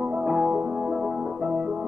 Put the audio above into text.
(no speech)